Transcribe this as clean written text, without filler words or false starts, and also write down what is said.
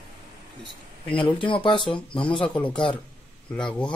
Listo. En el último paso vamos a colocar la aguja.